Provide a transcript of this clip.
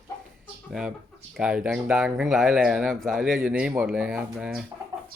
นะครับ ไก่ดัง ๆ ทั้งหลายแหล่นะครับ สายเลือดอยู่นี้หมดเลยครับนะ